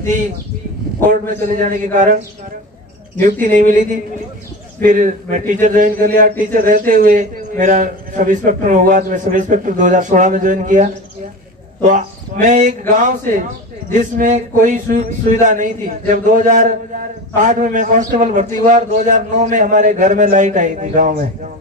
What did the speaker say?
थी, कोर्ट में चले जाने के कारण नियुक्ति नहीं मिली थी। फिर मैं टीचर ज्वाइन कर लिया। टीचर रहते हुए मेरा सब इंस्पेक्टर हुआ, तो मैं सब इंस्पेक्टर 2016 में ज्वाइन किया। तो मैं एक गांव से जिसमें कोई सुविधा नहीं थी, जब 2008 में मैं कांस्टेबल भर्ती हुआ और 2009 में हमारे घर में लाइट आई थी गांव में।